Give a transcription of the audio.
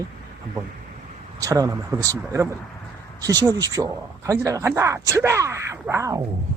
한번 촬영을 한번 해보겠습니다. 여러분 시청해 주십시오. 강진아가 간다! 출발! 와우!